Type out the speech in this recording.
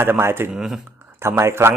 จะหมายถึงทำไมครั้ง